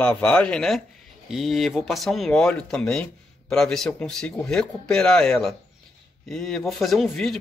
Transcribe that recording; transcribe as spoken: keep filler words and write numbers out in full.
Lavagem, né? E vou passar um óleo também para ver se eu consigo recuperar ela. E vou fazer um vídeo.